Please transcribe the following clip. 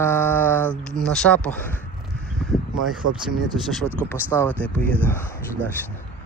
На шапу. Мають хлопці мені тут все швидко поставити і поїду вже далі.